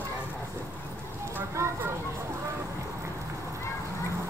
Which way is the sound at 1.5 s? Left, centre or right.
Right.